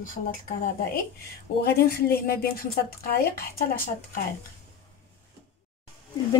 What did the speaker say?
الخلاط الكهربائي، وغادي نخليه ما بين 5 دقائق حتى ل 10 دقائق.